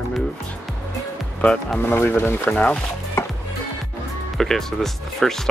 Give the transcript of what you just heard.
Removed, but I'm gonna leave it in for now. Okay, so this is the first